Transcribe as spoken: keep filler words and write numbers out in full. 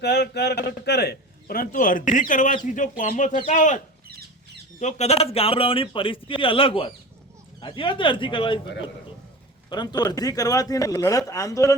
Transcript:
કર કર કર કરે, પરંતુ અરજી કરવાથી જો કોમો થતા હોત તો કદાચ ગામડાઓની પરિસ્થિતિ અલગ હોત. સાચી વાત ને? અરજી કરવાથી થતું હતું. પરંતુ અરજી કરવાથી લડત આંદોલન.